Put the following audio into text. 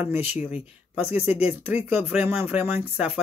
Mes chéris. Parce que c'est des trucs vraiment, vraiment, ça.